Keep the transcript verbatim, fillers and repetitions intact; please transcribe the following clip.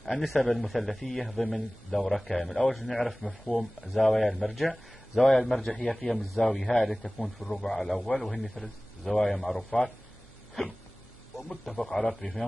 النسب المثلثية ضمن دورة كامل. أول شيء نعرف مفهوم زوايا المرجع. زوايا المرجع هي قيم الزاوية هاي التي تكون في الربع الأول، وهن ثلاث زوايا معروفات ومتفق على قيمهم.